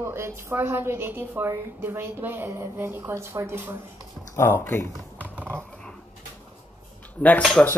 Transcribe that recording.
It's 484 divided by 11 equals 44. Okay. Next question.